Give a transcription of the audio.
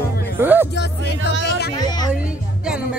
Yo siento que ya. Hoy ya no me